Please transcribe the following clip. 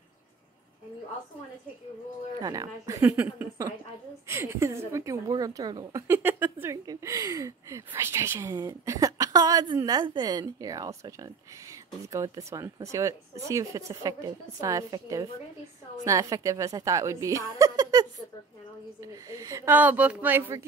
And you also want to take your ruler and measure in from the side edges to make sure that it's freaking world turtle. Freaking frustration. Oh, it's nothing. Here, I'll switch on. Let's go with this one. Let's see if it's effective. It's not effective. It's not effective as I thought it would be. Oh, both my freaking.